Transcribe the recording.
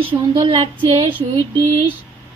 সুন্দর লাগছে sweet dish.